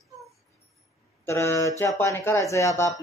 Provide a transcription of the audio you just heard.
तर चहा पाणी करायचं आहे आता.